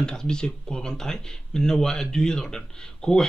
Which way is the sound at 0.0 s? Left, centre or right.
Centre.